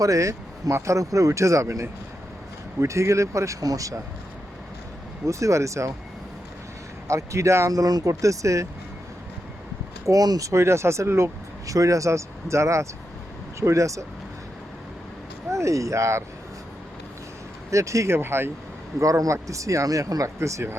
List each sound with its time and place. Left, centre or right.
0.0 s speech: right
5.2 s speech: right
7.1 s speech: right
7.7 s speech: right
10.1 s speech: right
10.5 s speech: right
11.6 s speech: right
15.4 s speech: right
17.7 s speech: right
18.2 s speech: right
18.9 s speech: right
20.4 s speech: right